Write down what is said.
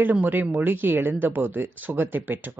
முறை முழுகி எழுந்தபோது சுகத்தை பெற்றுக்.